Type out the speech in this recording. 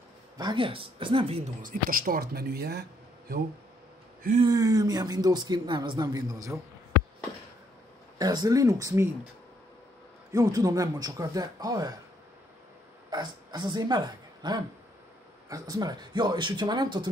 Vágj ezt? Ez nem Windows. Itt a start menüje, jó? Hű, milyen Windows kint? Nem, ez nem Windows, jó? Ez Linux Mint. Jó, tudom, nem mond sokat, de haver, ez azért meleg, nem? Ez meleg. Ja, és hogyha már nem tudod,